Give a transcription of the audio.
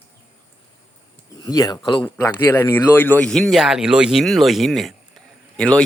เหี้ยเขาหลักที่อะไรนี่โรยหินยานี่โรยหินโรยหินเนี่ย นี่โรย